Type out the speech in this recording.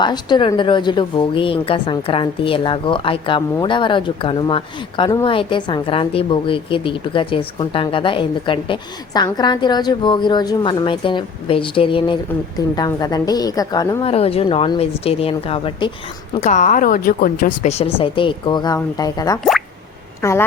First 2 రోజులు భోగి ఇంకా సంక్రాంతి ఎలాగో, ఇక మూడవ రోజు కనుమ. కనుమ అయితే సంక్రాంతి భోగికి దీటుగా చేసుకుంటాం కదా. ఎందుకంటే సంక్రాంతి రోజు భోగి రోజు మనమైతే వెజిటేరియన్ తింటాం కదండి. ఇక కనుమ రోజు నాన్ వెజిటేరియన్ కాబట్టి ఇంకా ఆ రోజు కొంచెం స్పెషల్స్ అయితే ఎక్కువగా ఉంటాయి కదా. అలా.